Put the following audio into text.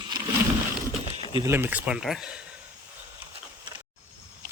இதில் மிக்ஸ் பண்ணுறேன்.